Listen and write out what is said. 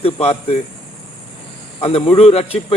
பார்த்து அந்த முழு ரட்சிப்பை.